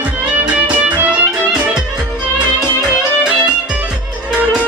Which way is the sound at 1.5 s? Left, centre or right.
Centre.